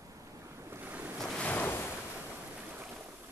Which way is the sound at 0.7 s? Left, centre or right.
Right.